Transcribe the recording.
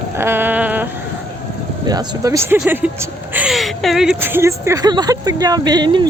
Biraz şurada bir şeyler için eve gitmek istiyorum artık ya, beynim.